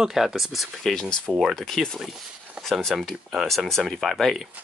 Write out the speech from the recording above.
Look at the specifications for the Keithley 775A.